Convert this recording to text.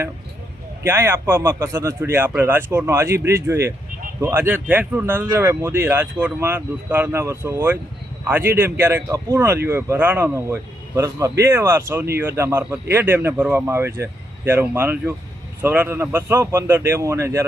ક્યાંય આપવામાં કસર ન છોડી. આપણે રાજકોટનો આજી બ્રિજ જોઈએ તો આજે thanks to Narendrabhai Modi, રાજકોટમાં દુષ્કાળના વર્ષો હોય, આજી ડેમ ક્યારેક અપૂર્ણ રહ્યો હોય, ભરાણો ન હોય, વર્ષમાં બે વાર સૌની યોજના મારફત એ ડેમને ભરવામાં આવે છે. ત્યારે હું માનું છું સૌરાષ્ટ્રના 215 ડેમોને જ્યારે